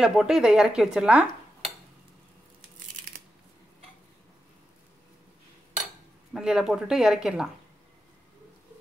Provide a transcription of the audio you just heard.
போட்டு இதை இறக்கி வச்சிடலாம். மல்லியில் போட்டுட்டு இறக்கிடலாம்.